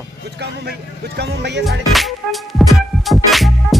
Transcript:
कुछ कम हो भैया, कुछ कम हो भैया, साढ़े।